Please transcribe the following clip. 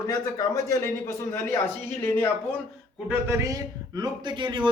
तोडण्याचं कामच या लेणीपासून झाली. अशी ही लेणी आपण कुठंतरी लुप्त केली होती.